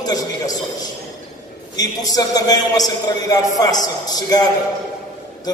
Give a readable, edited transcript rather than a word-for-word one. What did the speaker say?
Muitas ligações. E por ser também uma centralidade fácil de chegada.